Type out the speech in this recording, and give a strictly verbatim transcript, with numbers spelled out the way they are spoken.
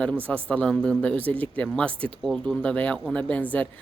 Hastalandığında, özellikle mastit olduğunda veya ona benzer.